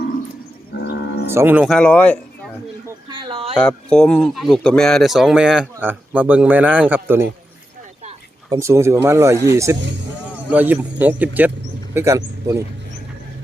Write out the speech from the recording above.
26,500 26,500 ครับโคมลูกตัวแม่ได้สองแม่อ่ะมาเบิ่งแม่นางครับตัวนี้ ความสูงสิประมาณ120 126 27คือกันตัวนี้